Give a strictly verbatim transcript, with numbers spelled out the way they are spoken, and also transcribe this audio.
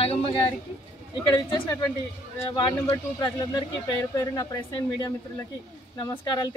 నాగమ్మ గారికి, ఇక్కడ విచ్చేసినటువంటి ward number two ప్రజలందరికీ పేరు పేరు నా press and media మిత్రులకి నమస్కారాలు.